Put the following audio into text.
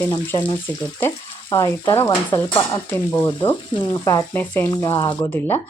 ಅಂಶನೂ ಸಿಗುತ್ತೆ. ಈ ಥರ ಒಂದು ಸ್ವಲ್ಪ ತಿನ್ಬೋದು, ಫ್ಯಾಟ್ನೆಸ್ ಏನು ಆಗೋದಿಲ್ಲ.